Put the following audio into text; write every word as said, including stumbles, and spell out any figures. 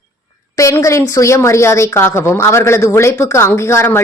பெண்களின் சுயமரியாதைக்காகவும் அவர்களது உழைப்புக்கு அங்கீகாரம்.